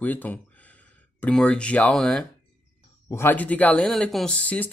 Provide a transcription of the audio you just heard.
Primordial, né? O rádio de galena ele consiste